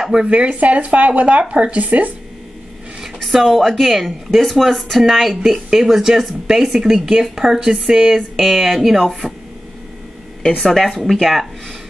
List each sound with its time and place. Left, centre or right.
0.1 s speech: right
3.3 s a woman's voice: centre
10.6 s speech: centre